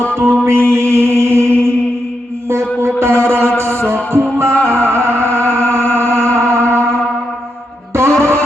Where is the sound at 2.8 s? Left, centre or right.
Right.